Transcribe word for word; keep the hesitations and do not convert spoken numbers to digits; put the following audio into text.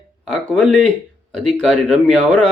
ಹಾಕುವಲ್ಲಿ ಅಧಿಕಾರಿ ರಮ್ಯಾ ಅವರ.